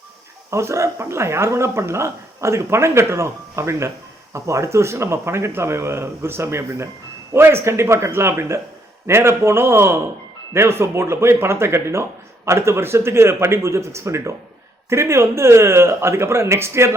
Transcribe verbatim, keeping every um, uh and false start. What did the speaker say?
அவர் சொன்னார், பண்ணலாம், யார் வேணால் பண்ணலாம், அதுக்கு பணம் கட்டணும் அப்படின்னார். அப்போ அடுத்த வருஷம் நம்ம பணம் கட்டலாமே குருசாமி அப்படின்னார். ஓஎஸ் கண்டிப்பாக கட்டலாம் அப்படின்னார். நேராக போனோம், தேவஸ்வம் போர்டில் போய் பணத்தை கட்டினோம். அடுத்த வருஷத்துக்கு படி பூஜை ஃபிக்ஸ் பண்ணிட்டோம். திரும்பி வந்து அதுக்கப்புறம் நெக்ஸ்ட் இயர்.